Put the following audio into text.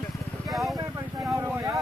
क्या मैं परेशान हो रहा हूँ यार।